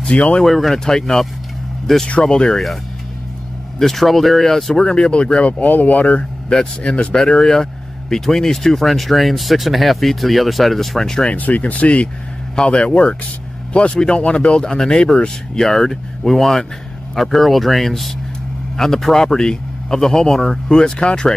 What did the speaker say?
It's the only way we're going to tighten up this troubled area. This troubled area, so we're going to be able to grab up all the water that's in this bed area between these two French drains, 6.5 feet to the other side of this French drain. So you can see how that works. Plus, we don't want to build on the neighbor's yard. We want our parallel drains on the property of the homeowner who has contracted.